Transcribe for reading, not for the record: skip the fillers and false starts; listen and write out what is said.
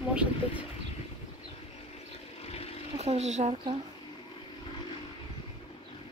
Может быть. Как же жарко.